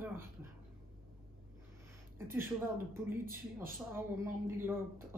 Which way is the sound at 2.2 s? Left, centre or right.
Centre.